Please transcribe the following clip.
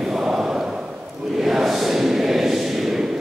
Father, we have sinned against you.